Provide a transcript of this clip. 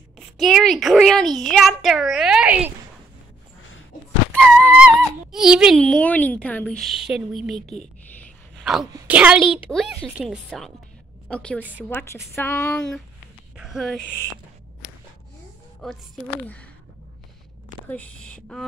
Scary Granny Chapter 8. Even morning time, we should we make it. Oh, Kelly, we should sing a song. Okay, let's watch a song. Push. Let's see. Push.